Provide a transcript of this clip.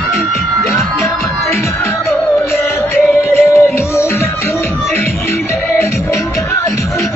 ज्यादा मत ना बोले, तेरे मुंह पे फूकनी दे दूंगा।